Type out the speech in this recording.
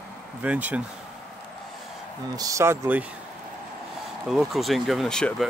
Invention. And sadly, the locals ain't giving a shit about